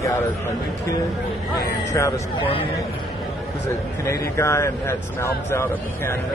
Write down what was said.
Got a new kid named Travis Cormier, who's a Canadian guy and had some albums out up in Canada.